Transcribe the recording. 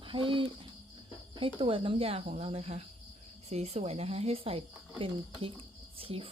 ให้ตัวน้ำยาของเรานะคะ สีสวยนะคะ ให้ใส่เป็นพริกชี้